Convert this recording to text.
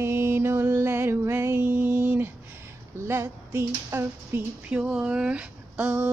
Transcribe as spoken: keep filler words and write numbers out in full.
Oh, let it rain. Let the earth be pure. Oh.